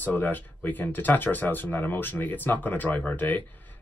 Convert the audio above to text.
So that we can detach ourselves from that emotionally. It's not going to drive our day.